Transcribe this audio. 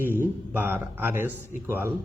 bar RS equal.